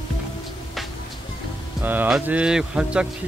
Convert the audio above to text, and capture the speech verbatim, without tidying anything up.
아, 아직 활짝 피.